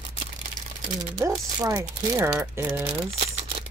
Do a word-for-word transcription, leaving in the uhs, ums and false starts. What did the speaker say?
This right here is